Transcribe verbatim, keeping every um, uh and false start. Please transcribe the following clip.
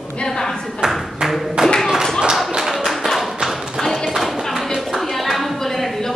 मेरो त आँसु खल्यो। यो म मैले यसै रूपमा बुझेको छु। यहाँ लामो बोलेर ढिलो।